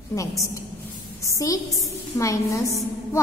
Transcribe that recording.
Next, 6 minus 1.